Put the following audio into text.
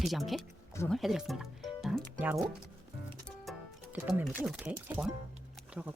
되지 않게 구성을 해드렸습니다. 일단 야로 대떡 메모지 이렇게 3권 들어가고.